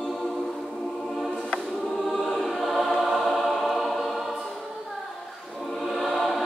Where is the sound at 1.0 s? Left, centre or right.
Centre.